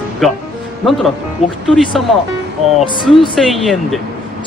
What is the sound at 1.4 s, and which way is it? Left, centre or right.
Speech, left.